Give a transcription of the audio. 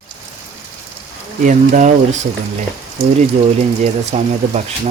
എന്താ ഒരു സുഖമല്ലേ, ഒരു ജോലിയും ചെയ്ത സമയത്ത് ഭക്ഷണം.